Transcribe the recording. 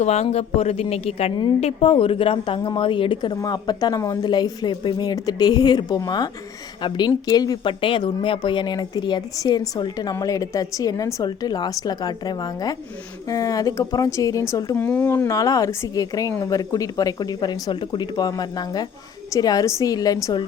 வாங்க போகிறது இன்றைக்கி கண்டிப்பாக 1 கிராம் தங்கமாவது எடுக்கணுமா, அப்போ தான் நம்ம வந்து லைஃப்பில் எப்பயுமே எடுத்துகிட்டே இருப்போமா அப்படின்னு கேள்விப்பட்டேன். அது உண்மையாக பொய்யான்னு எனக்கு தெரியாது. சரின்னு சொல்லிட்டு நம்மளே எடுத்தாச்சு. என்னன்னு சொல்லிட்டு லாஸ்ட்டில் காட்டுறேன் வாங்க. அதுக்கப்புறம் சரின்னு சொல்லிட்டு 3 நாளாக அரிசி கேட்குறேன். எங்கள் கூட்டிகிட்டு போகிறேன் கூட்டிகிட்டு போகிறேன்னு சொல்லிட்டு கூட்டிகிட்டு போகாமல் இருந்தாங்க. சரி அரிசி இல்லைன்னு சொல்லிட்டு.